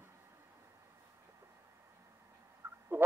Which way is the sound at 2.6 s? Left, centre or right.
Right.